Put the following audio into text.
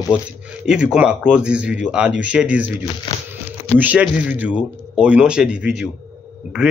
But if you come across this video and you share this video, you share this video or you not share the video, great.